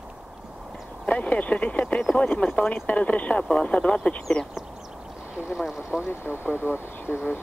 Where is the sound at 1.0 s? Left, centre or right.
Left.